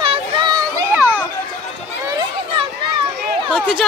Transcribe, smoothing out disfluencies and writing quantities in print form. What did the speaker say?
Bakacağım.